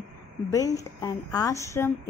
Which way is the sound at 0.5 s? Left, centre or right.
Centre.